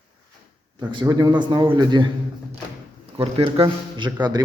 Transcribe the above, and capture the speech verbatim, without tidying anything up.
Так, сьогодні у нас на огляді квартирка Ж К.